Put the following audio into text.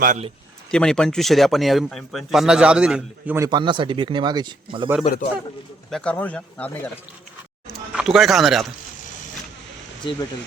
मारले. ते म्हणे 2500 द्या, आपण आम्ही 2500 50 जादा दिली. मारले. हे म्हणे 50 साठी भीक नाही मागायची. मला बरोबर आहे तो बेकार माणूस आहे, नाद नाही करायचं. तू काय खाणार आहे आता? जे भेटेल.